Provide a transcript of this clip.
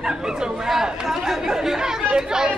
It's a wrap. It's